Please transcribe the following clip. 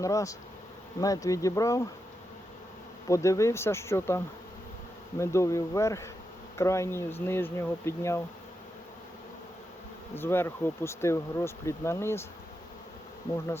Раз мед відібрав, подивився, що там, медовий вверх, крайній з нижнього підняв, зверху опустив розплід на низ. Можна.